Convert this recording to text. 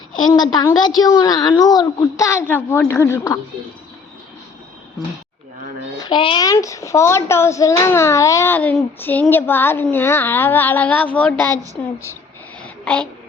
எங்கள் தங்கச்சியும் நானும் ஒரு குத்தாட்டம் போட்டுக்கிட்டு இருக்கோம். ஃப்ரெண்ட்ஸ், ஃபோட்டோஸ் எல்லாம் நிறையா இருந்துச்சு. இங்கே பாருங்க, அழகா அழகாக ஃபோட்டோ இருந்துச்சு.